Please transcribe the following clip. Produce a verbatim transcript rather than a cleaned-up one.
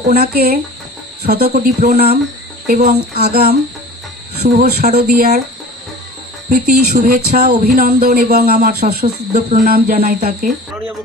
ওনাকে শতকোটি প্রণাম এবং আগাম শুভ শারদীয়ার প্রীতি, শুভেচ্ছা, অভিনন্দন এবং আমার সশ্রদ্ধ প্রণাম জানাই তাকে।